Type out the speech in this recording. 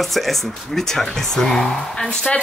Was zu essen. Mittagessen. Anstatt